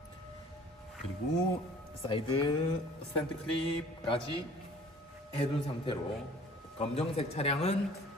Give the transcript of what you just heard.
그리고 사이드 스탠드 클립까지 해둔 상태로 검정색 차량은.